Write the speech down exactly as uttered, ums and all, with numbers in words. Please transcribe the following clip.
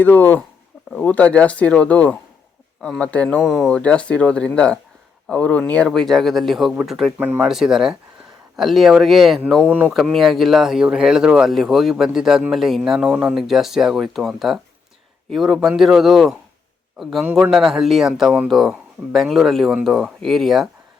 ಇದು ಊತ ಜಾಸ್ತಿ ಇರೋದು ಮತ್ತು ನೋವು ಜಾಸ್ತಿ ಇರೋದ್ರಿಂದ ಅವರು ನಿಯರ್ ಬೈ ಜಾಗದಲ್ಲಿ ಹೋಗಿಬಿಟ್ಟು ಟ್ರೀಟ್ಮೆಂಟ್ ಮಾಡಿಸಿದ್ದಾರೆ. ಅಲ್ಲಿ ಅವರಿಗೆ ನೋವು ಕಮ್ಮಿ ಆಗಿಲ್ಲ. ಇವರು ಹೇಳಿದ್ರು, ಅಲ್ಲಿ ಹೋಗಿ ಬಂದಿದ್ದಾದಮೇಲೆ ಇನ್ನೂ ನೋವು ನನಗೆ ಜಾಸ್ತಿ ಆಗೋಯಿತು ಅಂತ. ಇವರು ಬಂದಿರೋದು ಗಂಗೊಂಡನಹಳ್ಳಿ ಅಂತ ಒಂದು ಬೆಂಗಳೂರಲ್ಲಿ ಒಂದು ಏರಿಯಾ.